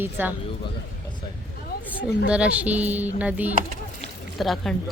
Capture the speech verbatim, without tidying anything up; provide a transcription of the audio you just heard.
सुंदर अशी नदी उत्तराखंड.